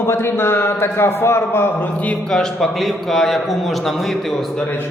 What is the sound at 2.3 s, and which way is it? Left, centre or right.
A man's voice, centre.